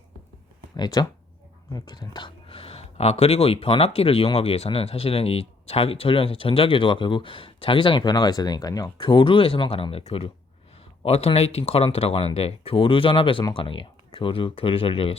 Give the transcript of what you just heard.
알죠? 이렇게 된다. 아, 그리고 이 변압기를 이용하기 위해서는 사실은 이 전류에서 전자교류가 결국 자기장의 변화가 있어야 되니까요. 교류에서만 가능합니다. 교류. Alternating current라고 하는데 교류 전압에서만 가능해요. 교류 전력에서.